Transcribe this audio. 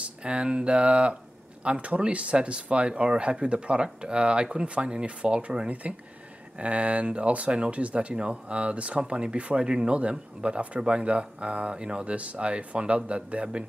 And I'm totally satisfied or happy with the product. I couldn't find any fault or anything. And also I noticed that this company, before I didn't know them, but after buying the this, I found out that they have been